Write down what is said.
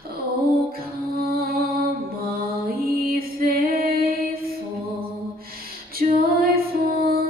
O come, all ye faithful, joyful.